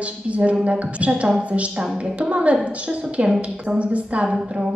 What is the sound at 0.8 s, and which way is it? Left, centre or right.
A woman's voice, right.